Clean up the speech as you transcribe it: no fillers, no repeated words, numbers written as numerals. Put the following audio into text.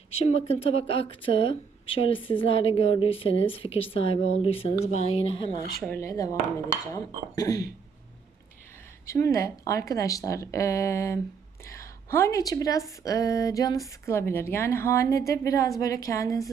Şimdi bakın tabak aktı. Şöyle sizler de gördüyseniz, fikir sahibi olduysanız ben yine hemen şöyle devam edeceğim. Şimdi arkadaşlar hane içi biraz canı sıkılabilir. Yani hanede biraz böyle kendinizi